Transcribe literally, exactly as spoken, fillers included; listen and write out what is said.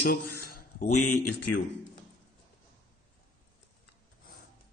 شغل وال Q.